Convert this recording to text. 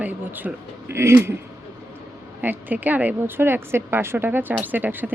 2.5 বছর, 1 থেকে 2.5 বছর, এক সেট 500 টাকা, 4 সেট একসাথে।